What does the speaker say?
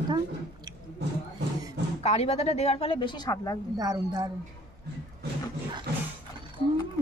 কারি পাতাটা দেওয়ার ফলে বেশি স্বাদ লাগবে। দারুণ দারুণ।